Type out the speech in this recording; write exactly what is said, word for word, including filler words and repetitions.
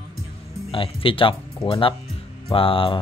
Đây, phía trong của nắp và.